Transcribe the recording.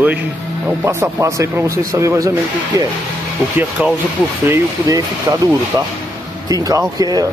Hoje é um passo a passo aí para vocês saberem mais ou menos o que é, o que é causa pro freio poder ficar duro, tá? Tem carro que é.